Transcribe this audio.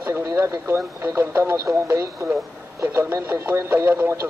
Seguridad que contamos con un vehículo que actualmente cuenta ya con 8.